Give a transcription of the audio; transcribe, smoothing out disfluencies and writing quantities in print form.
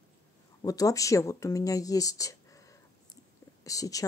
Вот вообще вот у меня есть сейчас.